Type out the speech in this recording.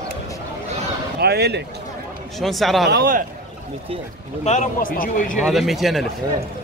هاي لك. شلون سعره هذا؟ 200. هذا 200,000.